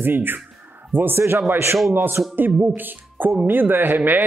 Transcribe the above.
Vídeo. Você já baixou o nosso e-book Comida é Remédio?